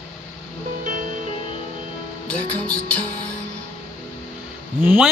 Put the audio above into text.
There comes a time.